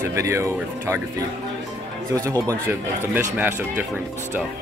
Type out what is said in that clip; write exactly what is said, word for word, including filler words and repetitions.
To video or photography. So it's a whole bunch of, it's a mishmash of different stuff.